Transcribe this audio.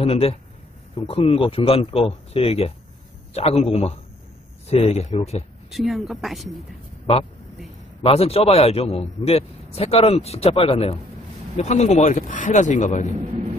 했는데 좀 큰 거, 중간 거 3개, 작은 고구마 3개 이렇게. 중요한 건 맛입니다. 맛? 네. 맛은 쪄봐야 알죠 뭐. 근데 색깔은 진짜 빨갛네요. 근데 황금고구마가 이렇게 빨간색인가 봐요. 이게.